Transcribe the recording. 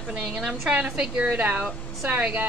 Happening, and I'm trying to figure it out. Sorry, guys.